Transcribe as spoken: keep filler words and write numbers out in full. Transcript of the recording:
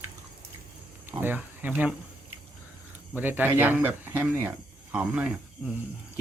เดี๋ยวแฮมแฮมไม่ได้ตา แต่ยังแบบแฮมเนี่ย หอมหน่อย อืม